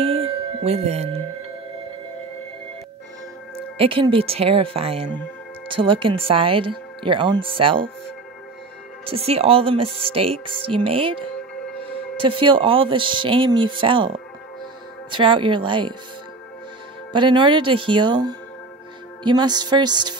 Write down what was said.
Within. It can be terrifying to look inside your own self, to see all the mistakes you made, to feel all the shame you felt throughout your life. But in order to heal, you must first